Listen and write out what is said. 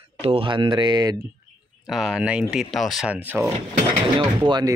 290,000. So, kanya upuan.